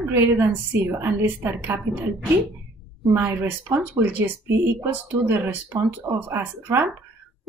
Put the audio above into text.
Greater than 0 and less than capital T, my response will just be equals to the response of as ramp.